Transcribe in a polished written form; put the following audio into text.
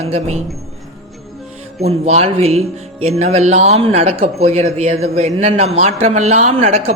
தங்கமே, உன் வாழ்வில் என்னவெல்லாம் நடக்கப் போகிறது, என்னென்ன மாற்றமெல்லாம் நடக்க